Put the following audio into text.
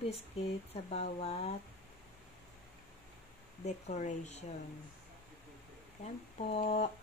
Biscuit sa bawat decoration. Yan po.